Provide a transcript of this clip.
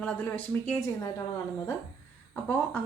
അതിൽ വിഷമിക്കുകയും ചെയ്യുന്നതായിട്ടാണ് കാണുന്നത്. അപ്പോൾ